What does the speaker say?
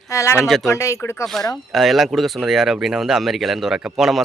அதெல்லாம் நம்ம கொண்டு போய் கொடுக்க போகிறோம். எல்லாம் கொடுக்க சொன்னது யார் அப்படின்னா வந்து அமெரிக்காலேருந்து ஒரு அக்கா. போன மாதம்.